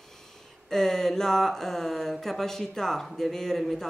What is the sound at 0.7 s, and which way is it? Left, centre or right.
Speech, centre.